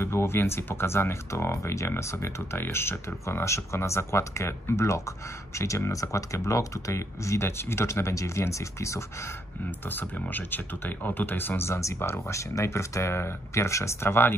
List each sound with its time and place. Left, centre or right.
0.0 s speech: left
9.8 s speech: left